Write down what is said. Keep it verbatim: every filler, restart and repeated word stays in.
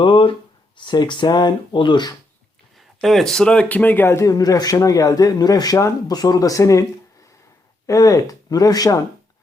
Olur? seksen olur. Evet, sıra kime geldi? Nürefşan'a geldi. Nürefşan, bu soru da senin. Evet Nürefşan.